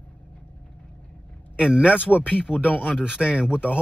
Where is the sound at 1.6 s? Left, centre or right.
Right.